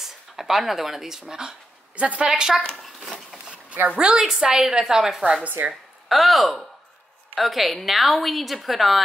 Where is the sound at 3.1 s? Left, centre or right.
Right.